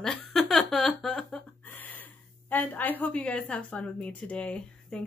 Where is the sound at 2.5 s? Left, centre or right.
Left.